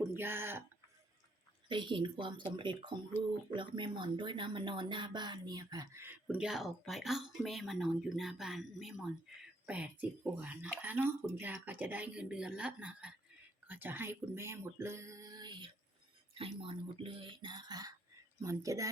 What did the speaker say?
คุณย่า ได้เห็นความสำเร็จของลูกแล้วแม่หมอนด้วยนะมานอนหน้าบ้านเนี่ยค่ะ คุณย่าออกไปอ้าวแม่มานอนอยู่หน้าบ้าน แม่หมอน80กว่านะคะเนาะคุณย่าก็จะได้เงินเดือนละนะคะ ก็จะให้คุณแม่หมดเลย ให้หมอนหมดเลยนะคะ หมอนจะได้